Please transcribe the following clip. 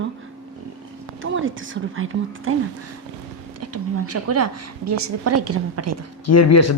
তোমারই তো ছোট ভাইয়ের মতো, তাই না? একটা মীমাংসা করে বিয়ের সাথে পরে গ্রামে পাঠাই দাও। কি এর বিয়ে?